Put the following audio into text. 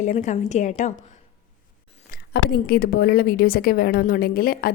ഇല്ലെന്ന് കമൻറ്റ് ചെയ്യാം കേട്ടോ. അപ്പോൾ നിങ്ങൾക്ക് ഇതുപോലുള്ള വീഡിയോസൊക്കെ വേണമെന്നുണ്ടെങ്കിൽ.